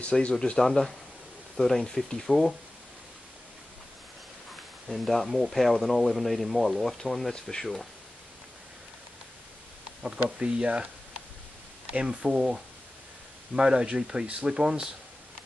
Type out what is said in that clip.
Cc's or just under, 1354, and more power than I'll ever need in my lifetime, that's for sure. I've got the M4 MotoGP slip-ons.